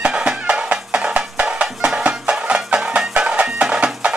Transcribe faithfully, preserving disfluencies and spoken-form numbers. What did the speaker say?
(no speech)